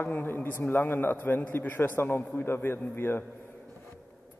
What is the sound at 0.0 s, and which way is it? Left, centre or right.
A man's voice, left.